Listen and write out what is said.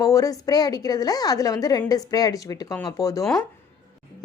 ஒரு ஸ்ப்ரே அடிக்கிறதுல அதில் வந்து 2 ஸ்ப்ரே அடித்து விட்டுக்கோங்க, போதும்.